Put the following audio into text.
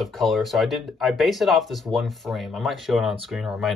Of color. So I based it off this one frame. I might show it on screen or I might.